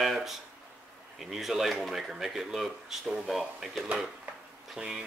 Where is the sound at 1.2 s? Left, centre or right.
Centre.